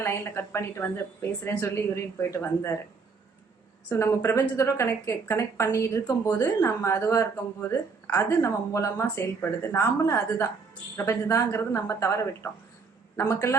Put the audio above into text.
லைனில் கட் பண்ணிட்டு வந்து பேசுகிறேன்னு சொல்லி யூரின் போயிட்டு வந்தார். ஸோ நம்ம பிரபஞ்சத்தோட கனெக்ட் பண்ணி இருக்கும்போது, நம்ம அதுவாக இருக்கும்போது அது நம்ம மூலமாக செயல்படுது. நாமளும் அதுதான் பிரபஞ்சதாங்கிறது நம்ம தவற விட்டுட்டோம். நமக்கெல்லாம்.